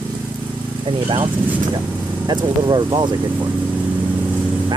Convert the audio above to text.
And you bounce it. Yeah. That's what little rubber balls are good for.